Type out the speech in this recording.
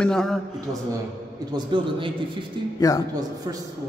It was built in 1850. Yeah. It was the first.